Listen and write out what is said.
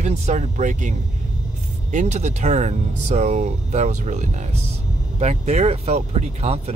Even started braking into the turn, so that was really nice. Back there it felt pretty confident.